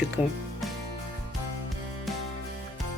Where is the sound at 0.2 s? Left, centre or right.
Left.